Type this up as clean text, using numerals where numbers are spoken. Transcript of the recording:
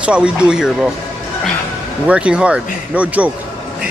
That's what we do here, bro. Working hard, no joke.